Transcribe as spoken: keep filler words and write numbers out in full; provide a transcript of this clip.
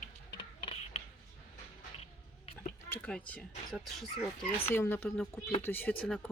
Czekajcie, za trzy złote. Ja sobie ją na pewno kupię, to świecę na